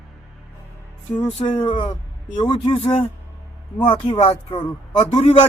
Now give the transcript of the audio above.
શું છે, એવું થયું છે? હું આખી વાત કરું, અધૂરી વાત.